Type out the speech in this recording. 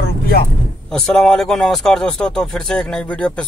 रुपया। अस्सलाम वालेकुम, नमस्कार दोस्तों। तो फिर से एक नई वीडियो पे।